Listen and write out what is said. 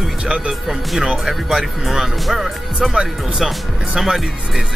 Each other from, you know, everybody from around the world. Somebody knows something, and somebody is